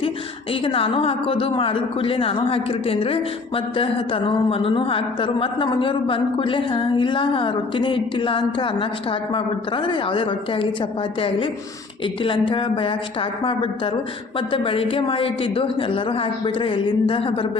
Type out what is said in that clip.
ಈಗ ನಾನು ಹಾಕೋದು ಮಾಡಿದ ಕೂಡಲೇ ನಾನು ಹಾಕಿರ್ತೇನೆ ರೀ. ಮತ್ತು ತನು ಮನುನು ಹಾಕ್ತಾರೆ. ಮತ್ತು ನಮ್ಮ ಮನೆಯವರು ಬಂದ ಕೂಡಲೇ ಇಲ್ಲ ರೊಟ್ಟಿನೇ ಇಟ್ಟಿಲ್ಲ ಅಂತ ಅನ್ನಕ್ಕೆ ಸ್ಟಾರ್ಟ್ ಮಾಡಿಬಿಡ್ತಾರೆ. ಅಂದರೆ ಯಾವುದೇ ರೊಟ್ಟಿ ಆಗಲಿ ಚಪಾತಿ ಆಗಲಿ ಇಟ್ಟಿಲ್ಲ ಅಂಥೇಳಿ ಬೈಯಕ್ಕೆ ಸ್ಟಾರ್ಟ್ ಮಾಡಿಬಿಡ್ತಾರೆ. ಮತ್ತು ಬೆಳಿಗ್ಗೆ ಮಾಡಿಟ್ಟಿದ್ದು ಎಲ್ಲರೂ ಹಾಕಿಬಿಟ್ರೆ ಎಲ್ಲಿಂದ ಬರಬೇಕು.